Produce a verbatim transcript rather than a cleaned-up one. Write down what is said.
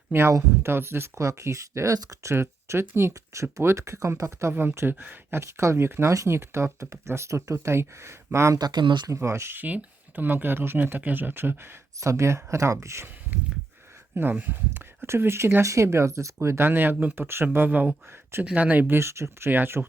miał do odzysku jakiś dysk, czy czytnik, czy płytkę kompaktową, czy jakikolwiek nośnik, to, to po prostu tutaj mam takie możliwości. Tu mogę różne takie rzeczy sobie robić. No, oczywiście dla siebie odzyskuję dane, jakbym potrzebował, czy dla najbliższych przyjaciół.